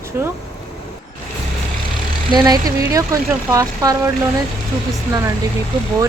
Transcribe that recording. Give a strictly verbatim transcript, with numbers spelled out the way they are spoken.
నేనైతే వీడియో కొంచెం ఫాస్ట్ ఫార్వర్డ్లోనే చూపిస్తున్నానండి, మీకు బోర్.